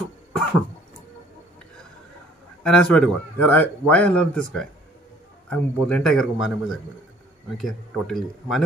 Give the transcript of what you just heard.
And I swear to God, yaar, why I love this guy? Ang Bodoland Tiger खौ मानो मोजां mono? Okay, totally. मानो।